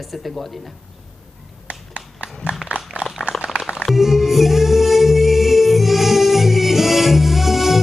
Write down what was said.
Godine.